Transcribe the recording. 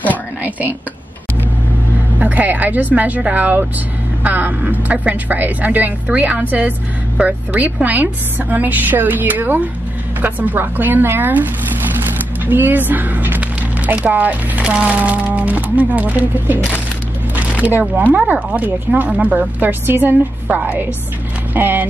Corn, I think. Okay, I just measured out our French fries. I'm doing 3 ounces for 3 points. Let me show you. I've got some broccoli in there. These I got from, oh my God, where did I get these? Either Walmart or Aldi, I cannot remember. They're seasoned fries. And